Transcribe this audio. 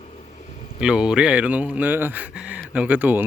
Lorry ആയിരുന്നു എന്ന് നമുക്ക് തോന്നുന്നു.